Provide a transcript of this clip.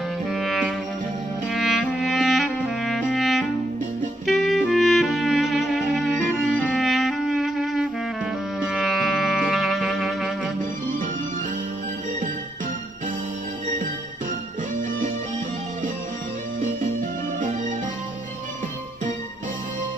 (no speech)